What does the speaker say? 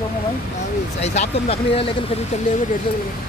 भाई? हिसाब तो हम रख नहीं रहे, लेकिन फिर भी चल रहे होंगे 150 किलोमीटर।